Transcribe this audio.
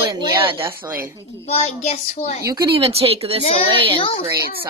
And yeah, definitely. But guess what? You can even take this away and create